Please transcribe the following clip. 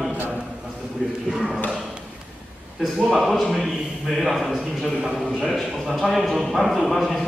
I tam następuje w krzyżu. Te słowa chodźmy i my razem z nim, żeby tam umrzeć, oznaczają, że on bardzo uważnie.